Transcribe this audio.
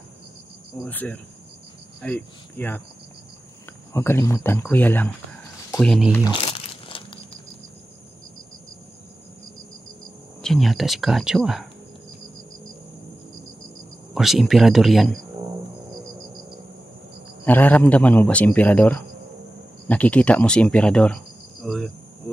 Oo, sir. Ay, yeah. Huwag kalimutan, kuya lang. Kuya Neo. Diyan yata si Kacho ah. Or si Emperador yan. Nararamdaman mo ba si Emperador? Nakikita mo si Emperador? Oo.